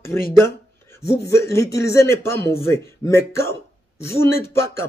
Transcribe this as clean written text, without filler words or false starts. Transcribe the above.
Prudent, vous pouvez l'utiliser, n'est pas mauvais, mais quand vous n'êtes pas capable.